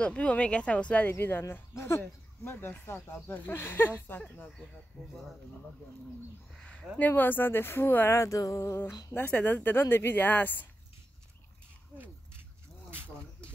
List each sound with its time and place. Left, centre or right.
0.0 s speech: centre
1.5 s speech: left
6.6 s a sound: centre
7.0 s a woman's voice: left
8.2 s music: left
9.1 s a woman's voice: left
12.9 s a sound: right